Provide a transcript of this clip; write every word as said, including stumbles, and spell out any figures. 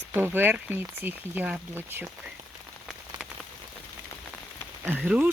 З поверхні цих яблучок. Груш.